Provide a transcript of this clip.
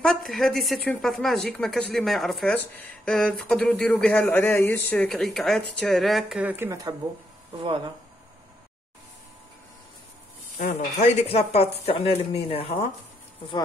Pâte هذه c'est une pâte magique، ما كاش اللي ما يعرفهاش. تقدروا ديروا بها العرايش، كعيكعات، تشاراك، كيما تحبوا. Voilà، alors هاي ديك la pâte تاعنا لميناها.